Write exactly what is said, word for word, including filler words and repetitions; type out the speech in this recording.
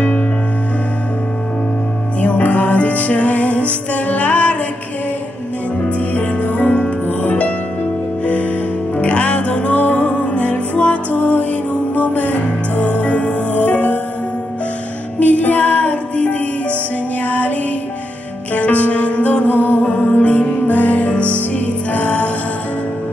Di un codice stellare che mentire non può. Cadono nel vuoto in un momento miliardi di segnali che accendono l'immensità.